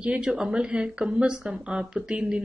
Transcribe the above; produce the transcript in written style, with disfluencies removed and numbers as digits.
ये जो अमल है कम अज़ कम आप 3 दिन।